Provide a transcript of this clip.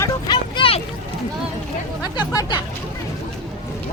लाडू खाऊन घे. पटापटा.